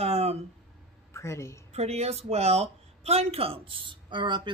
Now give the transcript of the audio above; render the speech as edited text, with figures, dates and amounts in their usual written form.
Pretty. Pretty as well. Pine cones are up.